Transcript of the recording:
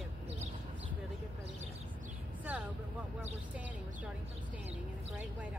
Hip. It's really good for the hips. So, but where we're standing, we're starting from standing, and a great way to